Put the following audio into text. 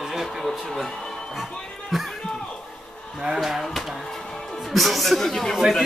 Že pivo třeba. Ne, ne, už ne.